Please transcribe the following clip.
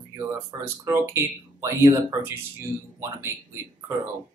Your first Curlkit or any other purchase you want to make with Curl.